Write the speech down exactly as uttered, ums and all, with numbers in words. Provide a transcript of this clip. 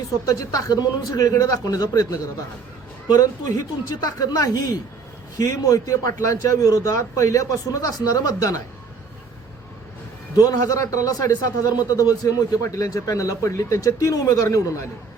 स्वतःची ताकद म्हणून सगळीकडे दाखवण्याचा प्रयत्न करत आहात, परंतु ही तुमची ताकद नाही. ही मोहिते पाटलांच्या विरोधात पहिल्यापासूनच असणारं मतदान आहे. दोन हजार अठराला साडेसात हजार मतं धवलसिंह मोहिते पाटील यांच्या पॅनलला पडली, त्यांचे तीन उमेदवार निवडून आले.